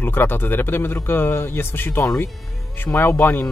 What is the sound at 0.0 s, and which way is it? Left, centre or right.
Speech, left.